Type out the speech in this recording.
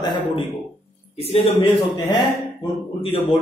है बॉडी को। इसलिए जो मेल्स होते हैं उनकी जो बॉडी।